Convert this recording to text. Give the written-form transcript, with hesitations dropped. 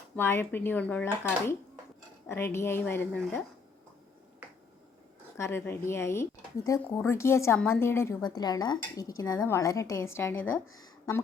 വാഴപ്പിണ്ടി കൊണ്ടുള്ള കറി റെഡിയായി വരുന്നുണ്ട്. കറി റെഡിയായി. ഇത് കുറുകിയ ചമ്മന്തിയുടെ രൂപത്തിലാണ് ഇരിക്കുന്നത്. വളരെ ടേസ്റ്റാണിത്. നമുക്ക്.